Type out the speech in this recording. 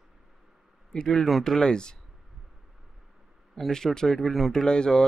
It will neutralize. Understood? So it will neutralize all.